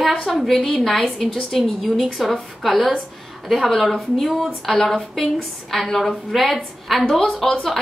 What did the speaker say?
They have some really nice, interesting, unique sort of colors. They have a lot of nudes, a lot of pinks, and a lot of reds. And those also, I